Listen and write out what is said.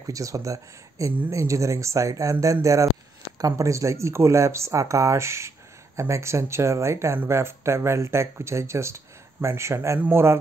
Which is for the engineering side. And then there are companies like Ecolabs, Akash, Accenture, right, and Veltech, which I just mentioned, and more are.